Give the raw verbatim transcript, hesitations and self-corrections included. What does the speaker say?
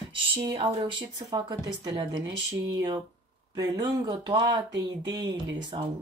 Și au reușit să facă testele A D N și pe lângă toate ideile sau